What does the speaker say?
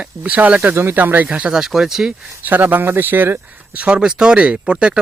বিশাল একটা জমিতে আমরা এই ঘাসা চাষ করেছি। সারা বাংলাদেশের সর্বস্তরে প্রত্যেকটা।